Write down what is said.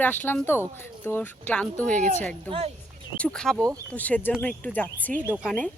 আসলাম তো তো ক্লান্ত হয়ে গেছে একদম। কিছু খাবো তো সেজন্য একটু যাচ্ছি দোকানে।